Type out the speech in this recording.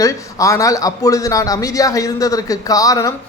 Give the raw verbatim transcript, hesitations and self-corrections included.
ஆனால் அப்பொழுது நான் அமைதியாக இருந்ததற்கு காரணம்.